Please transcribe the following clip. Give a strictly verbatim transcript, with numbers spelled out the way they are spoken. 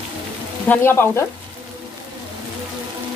धनिया पाउडर।